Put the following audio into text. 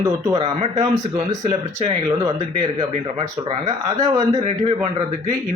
வந்து ஒத்து வராமல் டேர்ம்ஸுக்கு வந்து சில பிரச்சனைகள் வந்து வந்துக்கிட்டே இருக்குது அப்படின்ற மாதிரி சொல்கிறாங்க. அதை வந்து ரெக்டிஃபை பண்ணுறதுக்கு.